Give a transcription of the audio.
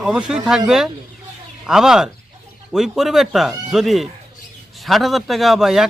অবশ্যই থাকবে। আবার ওই পরিবারটা যদি 60,000 টাকা বা 1